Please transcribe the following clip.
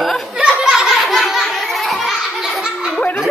Where did